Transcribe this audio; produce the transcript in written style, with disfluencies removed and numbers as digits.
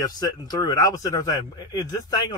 Of sitting through it. I was sitting there saying, is this thing going